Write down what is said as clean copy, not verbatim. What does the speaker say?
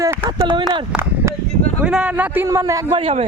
হাত তালে winner, winner না, তিনবার না একবারই হবে।